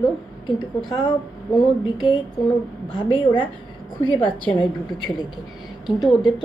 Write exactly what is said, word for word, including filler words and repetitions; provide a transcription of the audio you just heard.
কিন্তু কোথাও কোনো দিকেই কোনোভাবেই ওরা খুঁজে পাচ্ছে না ওই দুটো ছেলেকে। কিন্তু ওদের তো।